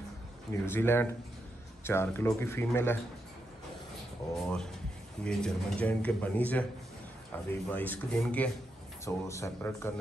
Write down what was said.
New Zealand 4 kilo की female है। और ये जर्मन जाइंट के बनीज है, अभी 22 दिन के, सो सेपरेट करने।